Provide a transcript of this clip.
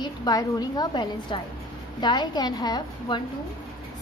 By rolling a balanced die. Die can have 1 to